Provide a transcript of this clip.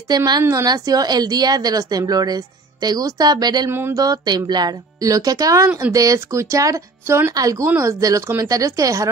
Este man no nació el día de los temblores. Te gusta ver el mundo temblar. Lo que acaban de escuchar son algunos de los comentarios que dejaron.